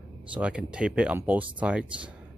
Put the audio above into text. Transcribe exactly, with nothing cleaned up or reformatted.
So I can tape it on both sides.